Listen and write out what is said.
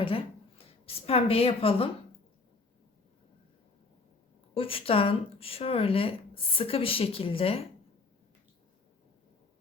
Böyle. Biz pembeye yapalım. Uçtan şöyle sıkı bir şekilde.